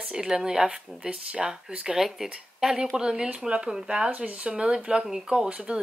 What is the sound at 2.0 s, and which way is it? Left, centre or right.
Speech, centre.